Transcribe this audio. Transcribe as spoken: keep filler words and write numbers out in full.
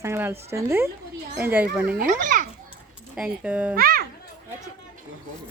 பசங்களை அழைச்சிட்டு வந்து என்ஜாய் பண்ணுங்க. Thank you.